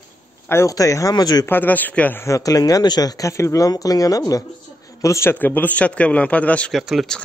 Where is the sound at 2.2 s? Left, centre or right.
Left.